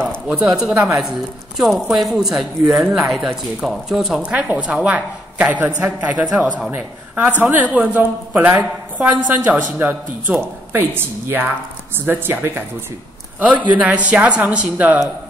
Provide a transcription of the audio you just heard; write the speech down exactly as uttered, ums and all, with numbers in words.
我这个这个蛋白质就恢复成原来的结构，就从开口朝外改成开改成开口朝内。啊，朝内的过程中，本来宽三角形的底座被挤压，使得钾被赶出去，而原来狭长型的。